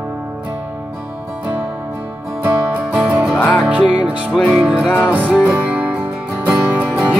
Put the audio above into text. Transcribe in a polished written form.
I can't explain it, I said.